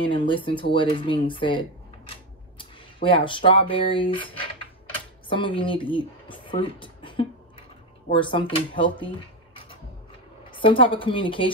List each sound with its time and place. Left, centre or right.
0.0 s speech: left
10.5 s speech: left